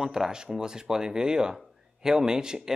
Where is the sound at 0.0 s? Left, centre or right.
Centre.